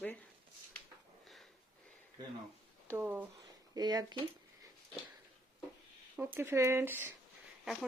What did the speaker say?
তো এই আর কি। ওকে ফ্রেন্ডস, এখন।